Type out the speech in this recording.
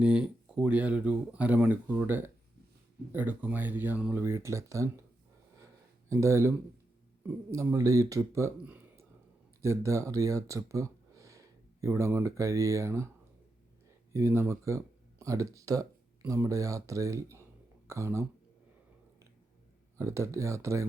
ഇനി കൂടിയാലൊരു അരമണിക്കൂറൂടെ എടുക്കുമായിരിക്കാം നമ്മൾ വീട്ടിലെത്താൻ. എന്തായാലും നമ്മളുടെ ഈ trip, Jeddah Riyadh trip ഇവിടം കൊണ്ട് കഴിയുകയാണ്. ഇനി നമുക്ക് അടുത്ത നമ്മുടെ യാത്രയിൽ കാണാം. അടുത്ത യാത്ര.